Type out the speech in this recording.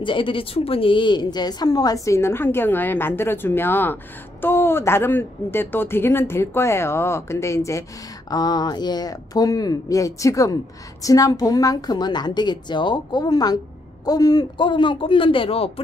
이제 애들이 충분히 이제 삽목할 수 있는 환경을 만들어주면 또 나름 이제 또 되기는 될 거예요. 근데 이제 예, 봄, 예, 지금 지난 봄만큼은 안 되겠죠. 꼽으면 꼽는 대로.